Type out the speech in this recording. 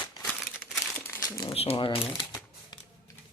నిమిషం ఆగండి.